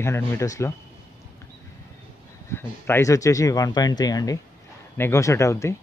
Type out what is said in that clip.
300 మీటర్స్లో. Price వచ్చేసి 1.3 అండి, negotiate అవుద్ది.